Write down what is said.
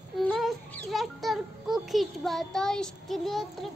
मैं ट्रैक्टर को खिंचवाता हूँ, इसके लिए।